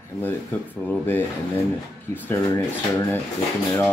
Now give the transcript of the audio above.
And let it cook for a little bit, and then keep stirring it, stirring it, dipping it off.